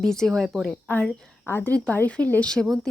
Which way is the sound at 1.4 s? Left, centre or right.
Left.